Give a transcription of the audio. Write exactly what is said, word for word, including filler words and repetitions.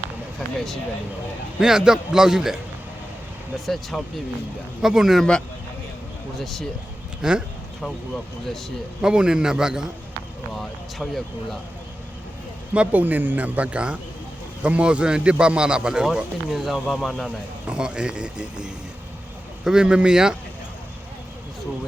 အခက်အခဲရှိပဲနေပါပေါ့ မင်းအသက်ဘယ်လောက်ရှိလဲ နှစ်ဆယ့်ခြောက်ပြည့်ပြီဗျ မှတ်ပုံနံပါတ် ကိုးဆယ့်ရှစ် ဟမ် တစ်ထောင့်ကိုးရာကိုးဆယ့်ရှစ် မှတ်ပုံနံပါတ်က ဟိုခြောက်ရက်ကိုးလ မှတ်ပုံနံပါတ်ကဗမော်ဆိုရင်တစ်ပါမလာပါလဲပေါ့ ဟောတင်မြင်ဆောင်ဘာမနာနိုင် ဟောအေးအေးအေးအေးဖေဖေမမေက ဆို။